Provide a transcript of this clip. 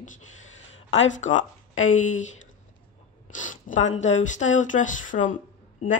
I've got a bandeau style dress from